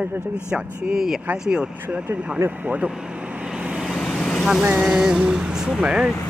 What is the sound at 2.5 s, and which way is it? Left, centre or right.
Speech, right.